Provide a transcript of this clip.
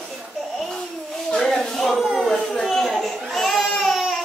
Yeye amekuwa mkubwa tu lakini hajafika hata.